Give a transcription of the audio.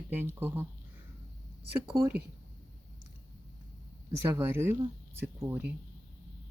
Швиденького. Цикорій. Заварила цикорій.